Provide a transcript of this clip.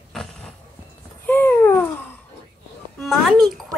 Mommy.